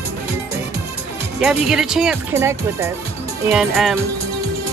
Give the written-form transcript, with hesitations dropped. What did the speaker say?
Let me see. Yeah, if you get a chance, connect with us. And